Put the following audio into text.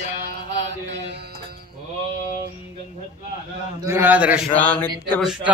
ॐ गन्धद्वारा दुरादर्शां नित्यपुष्टां।